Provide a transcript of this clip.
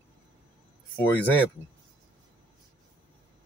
For example,